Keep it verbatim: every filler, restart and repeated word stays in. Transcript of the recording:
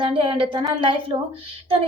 And తన లైఫ్లో తను.